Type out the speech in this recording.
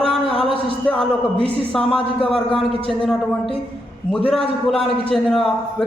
అని ఆలోచిస్తే వాళ్ళు ఒక బీసీ సామాజిక వర్గానికి చెందినటువంటి ముదిరాజు కులానికి చెందిన.